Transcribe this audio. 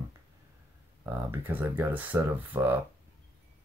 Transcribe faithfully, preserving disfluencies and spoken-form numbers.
Uh, because I've got a set of uh,